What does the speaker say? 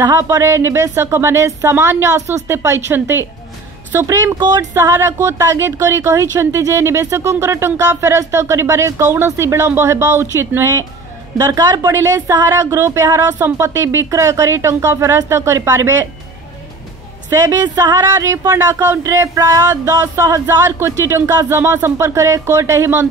ଯାହାପରେ ନିବେଶକମାନେ ସାମାନ୍ୟ ଆଶ୍ୱସ୍ତି ପାଇଛନ୍ତି। ସୁପ୍ରିମକୋର୍ଟ ସାହାରାକୁ ତାଗିଦ କରି କହିଛନ୍ତି ଯେ ନିବେଶକଙ୍କର ଟଙ୍କା ଫେରସ୍ତ କରିବାରେ କୌଣସି ବିଳମ୍ବ ହେବା ଉଚିତ ନୁହେଁ। ଦରକାର ପଡ଼ିଲେ ସାହାରା ଗ୍ରୁପ ଏହାର ସମ୍ପତ୍ତି ବିକ୍ରୟ କରି ଟଙ୍କା ଫେରସ୍ତ କରିପାରିବେ। ସେବି ସାହାରା ରିଫଣ୍ଡ ଆକାଉଣ୍ଟରେ ପ୍ରାୟ 10,000 କୋଟି ଟଙ୍କା ଜମା ସମ୍ପର୍କରେ କୋର୍ଟ ଏହି।